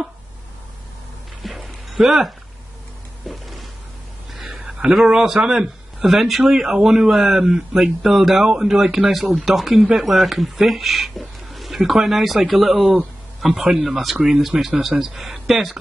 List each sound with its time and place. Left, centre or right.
1.4 s dog: centre
3.3 s music: centre
4.5 s a sound: centre
4.9 s a man's voice: centre
13.7 s a man's voice: centre